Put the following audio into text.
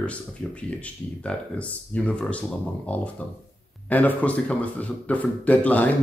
Of your PhD. That is universal among all of them. And of course, they come with a different deadline.